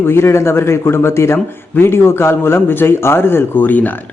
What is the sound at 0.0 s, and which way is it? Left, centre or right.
Speech, left.